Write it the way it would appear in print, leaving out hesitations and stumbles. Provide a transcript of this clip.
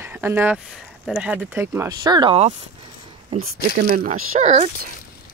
Enough that I had to take my shirt off and stick them in my shirt.